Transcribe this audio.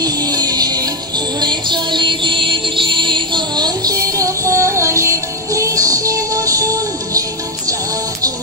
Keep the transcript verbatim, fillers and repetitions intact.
উড়ে চলে দিক দিগন্তের পানে নিঃসীম শূন্যে।